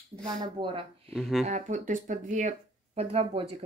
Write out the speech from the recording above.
Два набора. Угу. То есть по два бодика.